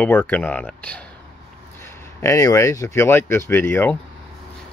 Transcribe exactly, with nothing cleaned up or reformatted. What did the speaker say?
Working on it. Anyways, if you like this video,